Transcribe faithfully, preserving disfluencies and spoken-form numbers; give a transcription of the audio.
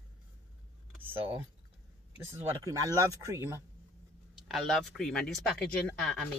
So this is what a cream. I love cream. I love cream, and these packaging are amazing.